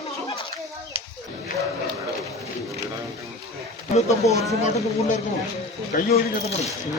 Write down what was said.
350 வருஷமாட்டு இந்த ஊர்ல இருக்கணும். கையை ஒதுக்கி சத்தப்படுங்க.